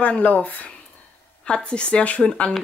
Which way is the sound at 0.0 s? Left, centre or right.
Left.